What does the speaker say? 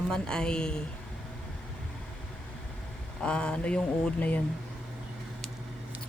Naman ay ano yung uod na yun?